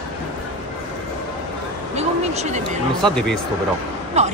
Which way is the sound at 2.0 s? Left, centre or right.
Centre.